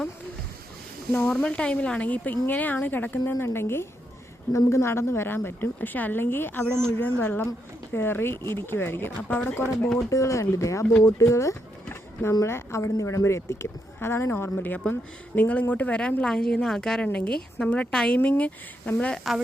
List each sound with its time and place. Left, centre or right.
1.1 s speech: centre
10.1 s speech: left; by 19.2 s centre